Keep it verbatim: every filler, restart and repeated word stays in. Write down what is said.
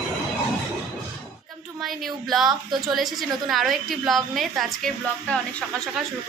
Welcome to my new blog. তো চলে এসেছি নতুন আরও একটি ব্লগ নিয়ে। তো আজকের ব্লগটা অনেক সকাল সকাল শুরু।